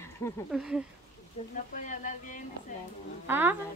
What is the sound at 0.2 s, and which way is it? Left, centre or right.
Speech, centre.